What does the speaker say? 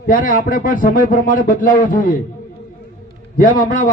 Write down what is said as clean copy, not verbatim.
ત્યારે આપણે પણ સમય પ્રમાણે બદલાવવું જોઈએ. જેમ હમણાં.